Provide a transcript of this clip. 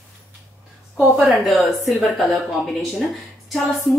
Copper and silver colour combination, చాలా smooth.